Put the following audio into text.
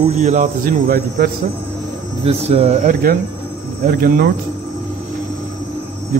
Jullie laten zien hoe wij die persen. Dit is Ergen noot. Die